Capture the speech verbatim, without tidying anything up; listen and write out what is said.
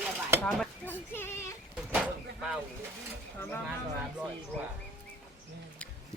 เป้า ประมาณสามร้อยกว่า